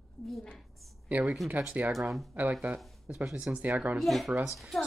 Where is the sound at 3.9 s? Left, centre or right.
Centre.